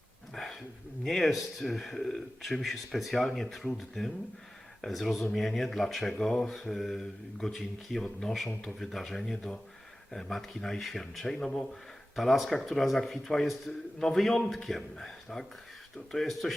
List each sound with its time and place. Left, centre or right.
0.3 s a sound: centre
1.0 s speech: centre
11.3 s speech: left
11.7 s speech: centre